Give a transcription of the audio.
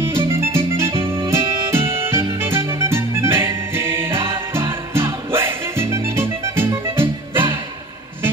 Metti la quarta, uè! Dai!